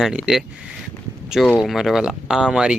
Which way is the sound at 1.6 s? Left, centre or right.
Centre.